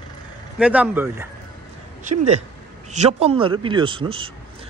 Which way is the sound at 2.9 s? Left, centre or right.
Centre.